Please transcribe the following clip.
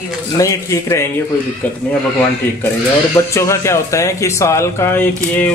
नहीं, ठीक रहेंगे, कोई दिक्कत नहीं है, भगवान ठीक करेगा। और बच्चों का क्या होता है कि साल का एक ये।